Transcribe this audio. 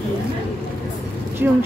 豬。